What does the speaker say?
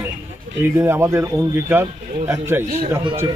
এই দিনে আমাদের অঙ্গীকার একটাই, সেটা হচ্ছে।